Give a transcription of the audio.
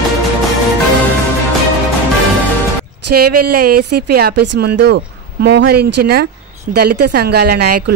Chevella ACP office ముందు మోహరించిన దళిత సంఘాల నాయకులు.